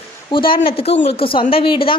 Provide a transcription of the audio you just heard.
உதாரணத்துக்கு உங்களுக்கு சொந்த வீடு தான்.